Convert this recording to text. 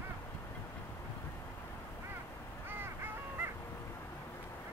(no speech)